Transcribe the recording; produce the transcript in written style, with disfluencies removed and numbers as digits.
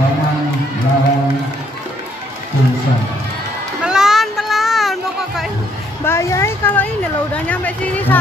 Melawan Pelan-pelan, pokoknya bahaya kalau ini loh udah nyampe sini.